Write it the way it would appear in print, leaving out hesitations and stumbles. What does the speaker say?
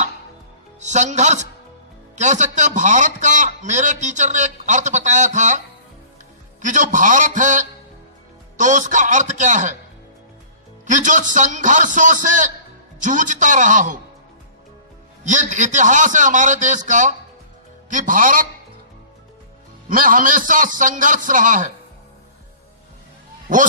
संघर्ष कह सकते हैं भारत का। मेरे टीचर ने एक अर्थ बताया था कि जो भारत है तो उसका अर्थ क्या है कि जो संघर्षों से जूझता रहा हो। ये इतिहास है हमारे देश का कि भारत में हमेशा संघर्ष रहा है। वो।